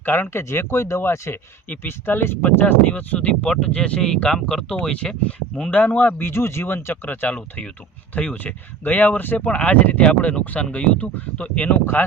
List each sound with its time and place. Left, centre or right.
0.0 s speech: left; by 5.1 s centre
5.7 s speech: left
7.3 s speech: left